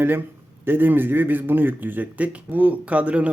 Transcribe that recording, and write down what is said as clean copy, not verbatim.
Dediğimiz gibi biz bunu yükleyecektik. Bu kadranı